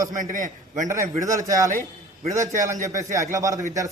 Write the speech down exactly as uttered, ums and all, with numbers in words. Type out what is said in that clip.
ని వెంటనే విడుదల చేయాలి. విడుదల చేయాలని చెప్పేసి అఖిల భారత విద్యార్థి.